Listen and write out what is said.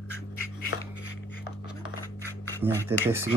Yan, tetesting.